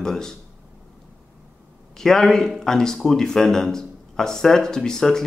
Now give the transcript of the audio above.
Kyari and his co-defendants are said to be settling.